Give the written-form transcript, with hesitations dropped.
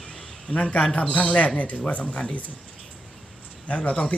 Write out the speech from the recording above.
ดังนั้นการทำครั้งแรกเนี่ยถือว่าสำคัญที่สุด แล้วเราต้องพิ